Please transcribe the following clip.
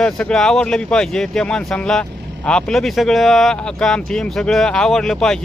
सगळं आवडलं बी पाहिजे त्या माणसांना, आपलं बी सगळं काम फिम सगळं आवडलं पाहिजे.